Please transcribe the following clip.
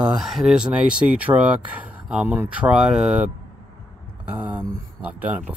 It is an AC truck. I'm going to try to, I've done it before.